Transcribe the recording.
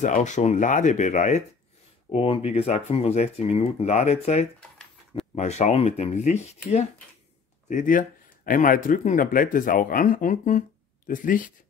Ist auch schon ladebereit und wie gesagt 65 Minuten Ladezeit. Mal schauen mit dem Licht hier. Seht ihr? Einmal drücken, dann bleibt es auch an unten, das Licht.